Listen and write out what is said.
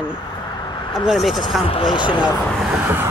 I'm going to make a compilation of.